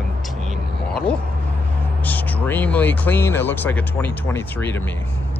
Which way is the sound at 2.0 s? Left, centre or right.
Centre.